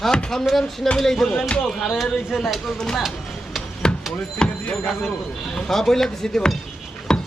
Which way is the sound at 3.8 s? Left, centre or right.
Centre.